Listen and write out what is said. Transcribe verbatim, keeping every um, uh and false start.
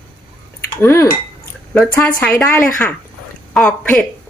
อืม รสชาติใช้ได้เลยค่ะ ออกเผ็ด